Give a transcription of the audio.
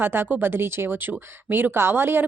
ఖాతాకు బదిలీ చేయవచ్చు. మీరు కావాలి.